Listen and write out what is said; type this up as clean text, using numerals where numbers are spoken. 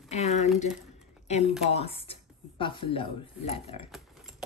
And embossed buffalo leather.